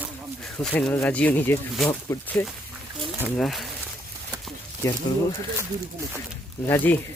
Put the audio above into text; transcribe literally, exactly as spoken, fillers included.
হুসাইন রাজিও নিজের ব্লগ করছে। আমরা কি আর করবো রাজি।